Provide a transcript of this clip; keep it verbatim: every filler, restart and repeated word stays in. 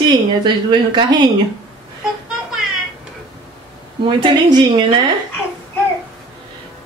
Essas duas no carrinho. Muito lindinho, né?